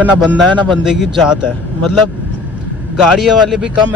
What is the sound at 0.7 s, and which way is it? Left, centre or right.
A man's voice, centre.